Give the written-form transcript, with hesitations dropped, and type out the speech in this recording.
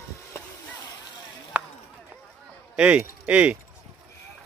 Ei, ei.